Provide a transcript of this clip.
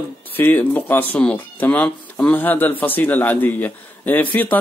في بقع سمر، تمام. أما هذا الفصيلة العادية. في.